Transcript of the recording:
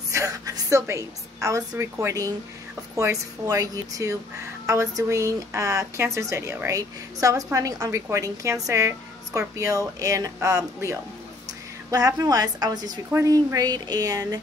So babes, I was recording, of course, for YouTube. I was doing a Cancer's video, right? So I was planning on recording Cancer, Scorpio, and Leo. What happened was I was just recording, right? And